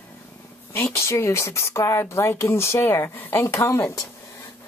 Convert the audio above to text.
Make sure you subscribe, like, and share, and comment.